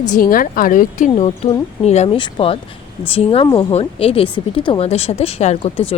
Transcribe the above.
ঝিঙার আরও একটি নতুন নিরামিষ পদ ঝিঙা মোহন, এই রেসিপিটি তোমাদের সাথে শেয়ার করতে চলে।